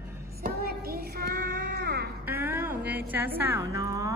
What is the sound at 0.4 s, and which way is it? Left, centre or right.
Child singing, right.